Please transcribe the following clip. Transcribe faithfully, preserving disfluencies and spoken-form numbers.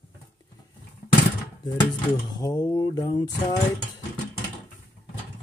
There is the hole downside.